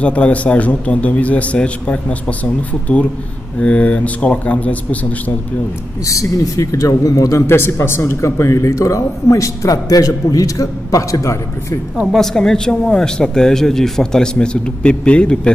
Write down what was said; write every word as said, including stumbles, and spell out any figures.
Atravessar junto ao ano dois mil e dezessete para que nós possamos, no futuro, eh, nos colocarmos à disposição do Estado do Piauí. Isso significa, de algum modo, antecipação de campanha eleitoral, uma estratégia política partidária, prefeito? Não, basicamente é uma estratégia de fortalecimento do P P e do P